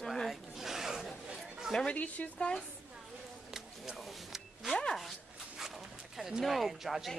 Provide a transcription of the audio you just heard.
Remember these shoes, guys? No. Yeah. I kind of do my androgynous.